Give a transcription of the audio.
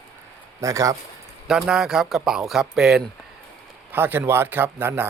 นะครับ ด้านหน้าครับกระเป๋าครับเป็น ผ้าแคนวาสครับหนา